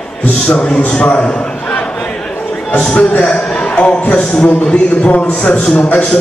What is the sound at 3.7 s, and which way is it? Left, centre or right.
A man's voice, left.